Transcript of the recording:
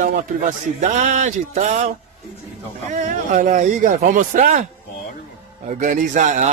Uma privacidade e tal. É, olha aí, galera. Pode mostrar? Pode, mano. Organiza.